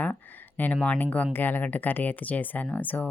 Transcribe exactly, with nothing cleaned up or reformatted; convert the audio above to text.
నేను మార్నింగ్ వంకాయ ఆలుగడ్డ కర్రీ అయితే చేశాను. సో.